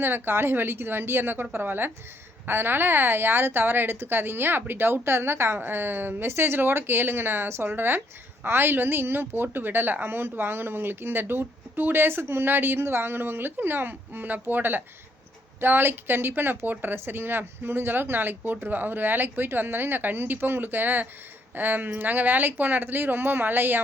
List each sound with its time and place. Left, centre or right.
0.0 s a woman's voice: right